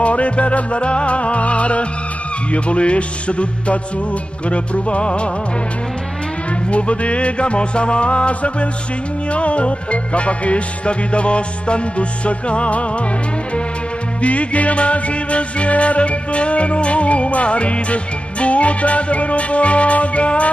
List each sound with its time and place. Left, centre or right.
0.0 s music: left
6.7 s music: left
14.2 s music: left